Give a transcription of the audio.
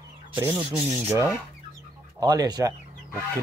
Pleno domingão. Olha já o que.